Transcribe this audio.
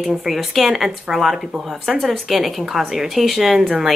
For your skin, and for a lot of people who have sensitive skin, it can cause irritations and